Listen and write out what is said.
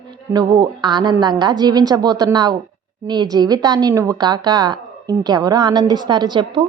నువ్వు ఆనందంగా జీవించబోతున్నావు. నీ జీవితాన్ని నువ్వు కాక ఇంకెవరు ఆనందిస్తారు చెప్పు.